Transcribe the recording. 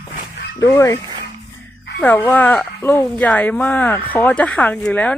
ด้วย แบบว่าลูกใหญ่มาก คอจะหักอยู่แล้ว